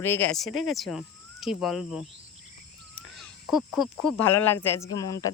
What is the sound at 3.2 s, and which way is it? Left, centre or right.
Speech, centre.